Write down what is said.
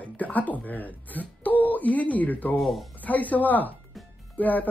で、あとね、ずっと家にいると、最初は、うわー。